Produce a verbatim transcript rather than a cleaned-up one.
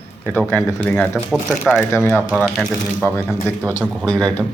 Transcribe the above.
এটাও candy feeling item. প্রত্যেকটা আইটেমই আপনারা ক্যান্ডি ফিলিং পাবেন। এখানে দেখতে পাচ্ছেন ঘড়ির আইটেম।